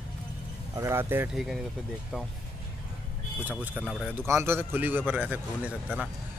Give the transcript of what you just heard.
अगर आते हैं ठीक है, नहीं तो फिर देखता हूँ कुछ ना कुछ करना पड़ेगा। दुकान तो ऐसे खुली हुई है पर ऐसे खोल नहीं सकता ना।